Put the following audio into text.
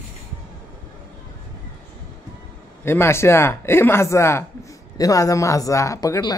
ए माशा, ए मासा, ए माझा मासा पकडला.